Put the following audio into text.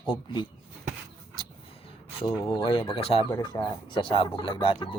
Complete. So, ayan, magkasama na siya. Isasabog lang natin.